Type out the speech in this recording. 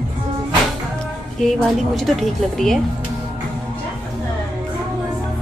ये वाली मुझे तो ठीक लग रही है।